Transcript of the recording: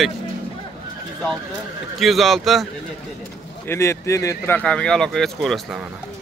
206 206 57 57 raqamiga aloqaga chiqaverasizlar mana.